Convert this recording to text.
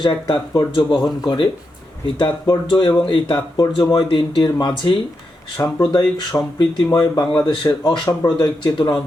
এক তাৎপর্য বহন করে। এই তাৎপর্য এবং এই তাৎপর্যময় দিনটির মাঝেই সাম্প্রদায়িক সম্প্রীতিময় বাংলাদেশের অসাম্প্রদায়িক চেতনা।